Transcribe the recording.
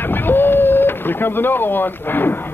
Here comes another one.